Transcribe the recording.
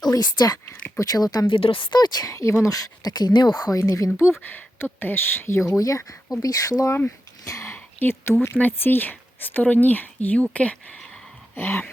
Листя почало там відростати, і воно ж такий неохайний він був, то теж його я обійшла. І тут на цій стороні юки.